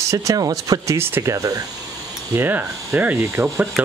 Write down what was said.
Sit down, let's put these together. Yeah, there you go. Put